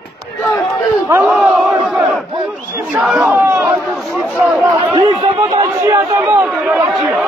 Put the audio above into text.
Allahu Ekber! Ik se po ta qia të motë, në.